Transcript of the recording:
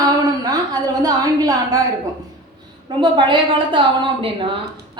ஆவணம்னா அதில் வந்து ஆங்கில ஆண்டாக இருக்கும். ரொம்ப பழைய காலத்து ஆவணம் அப்படின்னா.